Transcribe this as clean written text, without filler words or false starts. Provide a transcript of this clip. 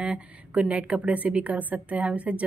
कोई नेट कपड़े से भी कर सकते हैं। हम इसे।